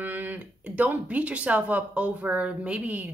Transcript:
Don't beat yourself up over maybe